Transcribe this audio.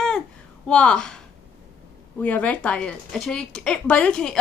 Wow, we are very tired. Actually, by the way, can